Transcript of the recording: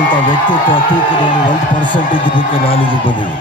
ವ್ಯಕ್ತಿತ್ವ ತೂಕದಲ್ಲಿ 1% ಇದ್ದಿದ್ದಕ್ಕೆ ನಾನು ಇಲ್ಲಿಗೆ ಬಂದಿದ್ದೀನಿ.